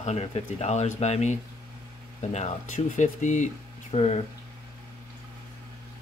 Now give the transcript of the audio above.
$150 by me, but now $250 for.